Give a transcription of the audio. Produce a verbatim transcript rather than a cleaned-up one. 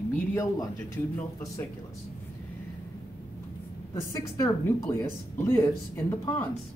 Medial longitudinal fasciculus. The sixth nerve nucleus lives in the pons.